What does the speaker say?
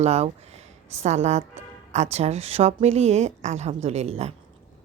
পোলাও, সালাদ, আচার সব মিলিয়ে আলহামদুলিল্লাহ।